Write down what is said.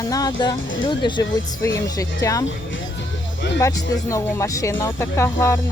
Канада, люди живуть своїм життям. Бачите, знову машина отака гарна.